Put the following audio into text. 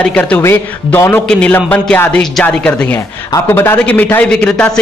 करते हुए दोनों के निलंबन के आदेश जारी कर दिए हैं। आपको बता दें कि मिठाई विक्रेता से